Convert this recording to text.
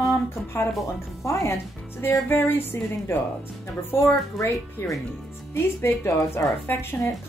Calm, compatible, and compliant, so they are very soothing dogs. Number 4, Great Pyrenees. These big dogs are affectionate,